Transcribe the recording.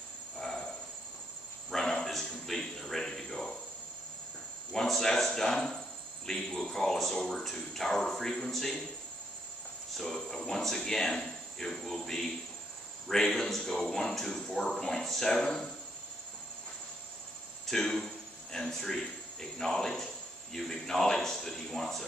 Run-up is complete and they're ready to go. Once that's done, lead will call us over to tower frequency. So once again, it will be Ravens go 124.7, 2, and 3. Acknowledge. You've acknowledged that he wants a